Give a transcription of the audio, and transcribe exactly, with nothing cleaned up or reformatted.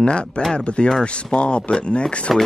Not bad, but they are small, but next to it,